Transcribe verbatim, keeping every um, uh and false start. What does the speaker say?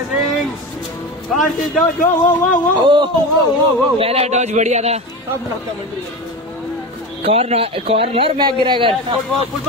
पहला डॉज बढ़िया था। Corner corner McGregor.